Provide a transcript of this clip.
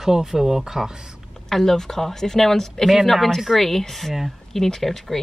Corfu or Kos? I love Kos. If you've not been to Greece, you need to go to Greece.